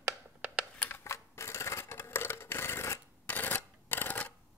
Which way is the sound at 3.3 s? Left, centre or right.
Left.